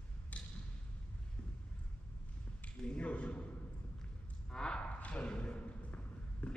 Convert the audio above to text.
06是吗？啊？是06。